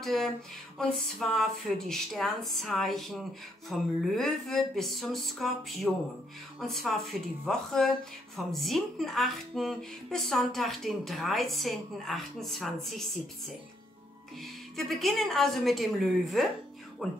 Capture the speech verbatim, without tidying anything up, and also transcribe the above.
Und zwar für die Sternzeichen vom Löwe bis zum Skorpion. Und zwar für die Woche vom siebten achten bis Sonntag, den dreizehnten achten zweitausendsiebzehn. Wir beginnen also mit dem Löwe und